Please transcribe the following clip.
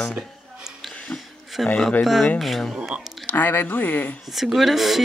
Aí Foi mal, vai doer Pablo. mesmo. Ai, vai doer. Segura.